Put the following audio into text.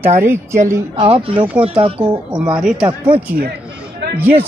तहरीक चली, आप लोगों तक वो हमारे तक पहुँची है। ये।